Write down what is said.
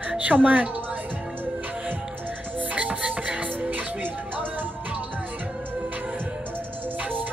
ชอบมาก